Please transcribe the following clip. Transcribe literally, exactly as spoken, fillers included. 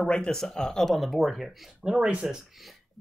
Write this uh, up on the board here. I'm gonna erase this.